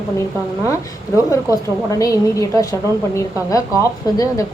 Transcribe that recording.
பண்ணியிருக்காங்கன்னா, roller coaster உடனே இமீடியட்டாக ஷட் டவுன் பண்ணியிருக்காங்க. காப்ஸ் வந்து அந்த